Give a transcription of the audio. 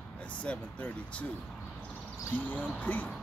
at 7:32 p.m.